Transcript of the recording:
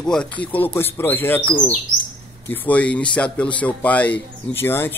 Chegou aqui e colocou esse projeto que foi iniciado pelo seu pai em diante.